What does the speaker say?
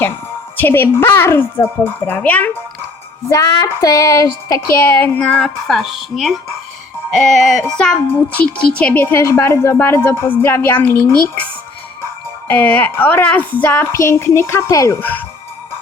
Ciebie bardzo pozdrawiam za te takie na twarz, nie? Za buciki ciebie też bardzo, bardzo pozdrawiam, Linix. Oraz za piękny kapelusz.